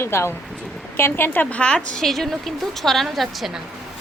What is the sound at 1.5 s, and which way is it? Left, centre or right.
Speech, centre.